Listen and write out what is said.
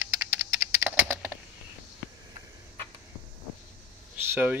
So